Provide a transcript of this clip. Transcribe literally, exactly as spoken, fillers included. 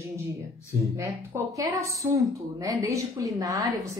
Em dia. Sim. Né? Qualquer assunto, né? Desde culinária, você